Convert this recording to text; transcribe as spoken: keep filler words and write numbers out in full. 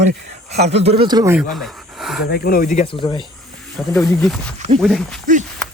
আর তো ধরে ফেলছিল ভাই। উজ্জ্বল ভাই কেমন ওইদিকে আছে? উজ্জ্বল ভাই শয়তানটা ওইদিকে গেছে, ওই দেখেন।